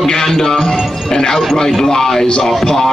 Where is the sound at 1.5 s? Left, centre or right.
Centre.